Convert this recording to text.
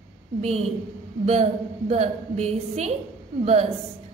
B, B, B, B, C, bus.